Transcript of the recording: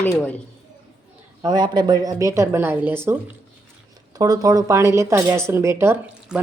Oil. હવે આપણે better બનાવી લેશું. થોડું થોડું પાણી લેતા જઈશું, બેટર.